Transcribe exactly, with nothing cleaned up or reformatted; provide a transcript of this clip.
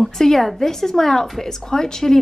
So yeah, this is my outfit. It's quite chilly.